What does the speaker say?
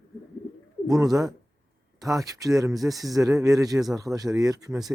Bunu da takipçilerimize, sizlere vereceğiz arkadaşlar. Eğer kümese